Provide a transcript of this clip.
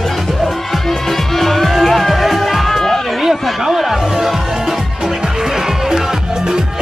Madre mía, esa cámara.